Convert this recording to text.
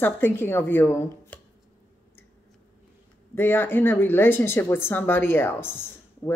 Stop thinking of you. They are in a relationship with somebody else.